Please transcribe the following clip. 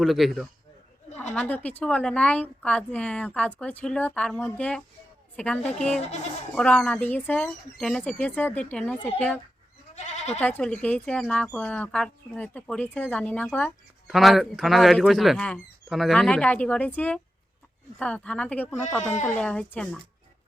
বলে গিয়েছিল? আমাদের কিছু বলে নাই। কাজ কাজ করছিল, তার মধ্যে সেখান থেকে ও রওনা দিয়েছে, ট্রেনে চেপেছে, দিয়ে ট্রেনে চেপে কোথায় চলে গিয়েছে না কার এতে পড়েছে জানি না গো। থানায় ডায়েরি করেছিলেন? হ্যাঁ। থানায় থানা জানিয়েছিলেন? ডায়েরি করেছি, তা থানা থেকে কোনো তদন্ত নেওয়া হচ্ছে না।